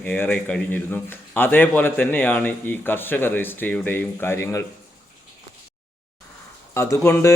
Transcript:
ഏറെ കഴിഞ്ഞിരുന്നു. അതേപോലെ തന്നെയാണ് ഈ കർഷക രജിസ്ട്രിയുടെയും കാര്യങ്ങൾ. അതുകൊണ്ട്